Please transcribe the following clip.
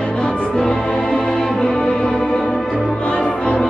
Cannot stay here. My family.